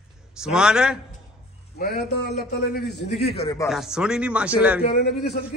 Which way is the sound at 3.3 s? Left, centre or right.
Left.